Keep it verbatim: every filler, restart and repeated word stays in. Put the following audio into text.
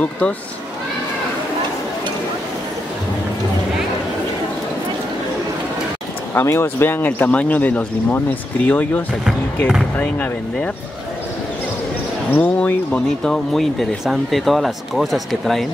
Productos. Amigos, vean el tamaño de los limones criollos aquí que traen a vender. Muy bonito, muy interesante todas las cosas que traen.